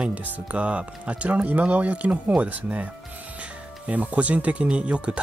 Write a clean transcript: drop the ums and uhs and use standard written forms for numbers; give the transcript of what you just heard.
んですが、あちらの今川焼きの方はですね、個人的によく